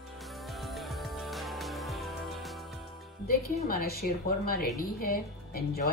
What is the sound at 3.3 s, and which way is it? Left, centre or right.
Speech, left.